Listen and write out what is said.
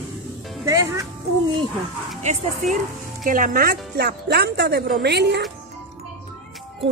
Deja un hijo, es decir, que la planta de bromelia.